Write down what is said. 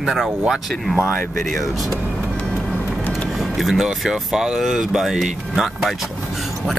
That are watching my videos. Even though if you're followers by not by choice. What?